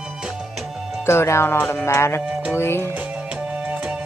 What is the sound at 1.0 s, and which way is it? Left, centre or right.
Speech, left.